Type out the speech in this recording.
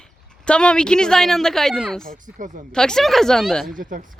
Tamam, ikiniz de aynı anda kaydınız. Taksi kazandı. Taksi mi kazandı? Bence taksi.